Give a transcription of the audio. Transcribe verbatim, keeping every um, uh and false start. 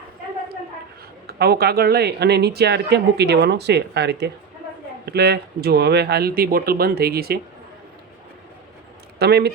આવો કાગળ લઈ અને નીચે આ રીતે મૂકી દેવાનો છે આ રીતે. એટલે જો હવે હાલતી બોટલ બંધ થઈ ગઈ છે. તમે.